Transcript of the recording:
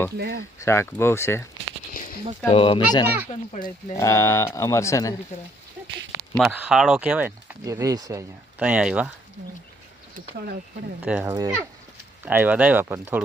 શાક બહુ છે. તો અમે છે ને આ અમાર છે ને માર હાળો કહેવાય ને એ રે છે અહીંયા, ત્યાં આવ્યા. તે હવે આવ્યા તો આવ્યા, પણ થોડું.